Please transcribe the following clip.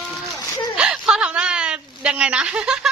พ่อทำหน้ายังไงนะ